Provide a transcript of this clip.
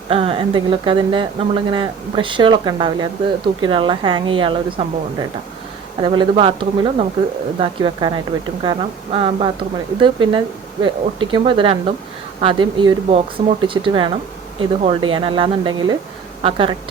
എന്തെങ്കിലുമൊക്കെ അതിന്റെ നമ്മളിങ്ങനെ ബ്രഷുകളൊക്കെ ഉണ്ടാവില്ലേ, അത് തൂക്കിയിടാനുള്ള ഹാങ് ചെയ്യാനുള്ള ഒരു സംഭവമുണ്ട് കേട്ടോ. അതേപോലെ ഇത് ബാത്റൂമിലും നമുക്ക് ഇതാക്കി വെക്കാനായിട്ട് പറ്റും. കാരണം ബാത്റൂമിൽ ഇത് പിന്നെ ഒട്ടിക്കുമ്പോൾ ഇത് രണ്ടും ആദ്യം ഈ ഒരു ബോക്സും ഒട്ടിച്ചിട്ട് വേണം ഇത് ഹോൾഡ് ചെയ്യാൻ. അല്ലാന്നുണ്ടെങ്കിൽ ആ കറക്റ്റ്.